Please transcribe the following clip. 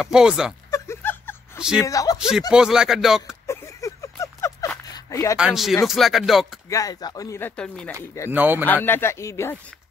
A poser. She poses like a duck. And she looks like a duck. Guys, I only that told me not idiot. No, I'm not an idiot.